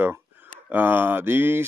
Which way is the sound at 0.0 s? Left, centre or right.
Right.